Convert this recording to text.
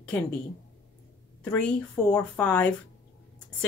can be 3, 4, 5, 6.